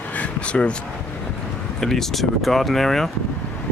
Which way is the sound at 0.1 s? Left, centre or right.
Left.